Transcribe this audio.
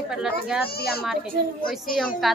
पर लटका दिया मार के। वैसे ही हम।